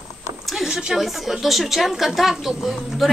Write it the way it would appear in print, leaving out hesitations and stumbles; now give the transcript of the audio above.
Ні, до Шевченка також. Ось, до Шевченка так, до